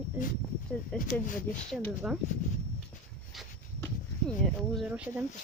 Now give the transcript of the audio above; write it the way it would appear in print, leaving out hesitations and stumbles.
ST22. Nie, U07 też.